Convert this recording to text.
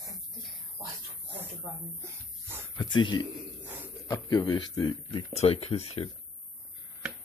Oh, du rote Wangen. Hat sich abgewischt, die liegt zwei Küsschen.